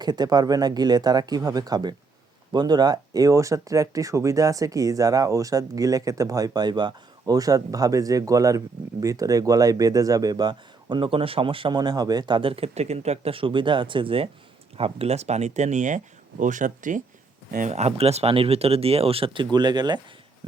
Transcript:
খেতে পারবে না গিলে, তারা কিভাবে খাবে? বন্ধুরা, এই ঔষধটির একটি সুবিধা আছে কি, যারা ঔষধ গিলে খেতে ভয় পায় বা ঔষধ ভাবে যে গলার ভিতরে গলায় বেঁধে যাবে বা অন্য কোনো সমস্যা মনে হবে, তাদের ক্ষেত্রে কিন্তু একটা সুবিধা আছে যে হাফ গ্লাস পানিতে নিয়ে ঔষধটি হাফ গ্লাস পানির ভিতরে দিয়ে ঔষধটি গুলে গেলে।